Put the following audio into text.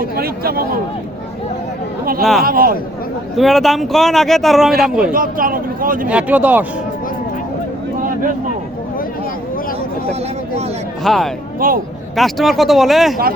না, তুমি একটা দাম কন আগে, তারপর আমি দাম কই। 1 লো 10। হ্যাঁ, কাস্টমার কত বলে?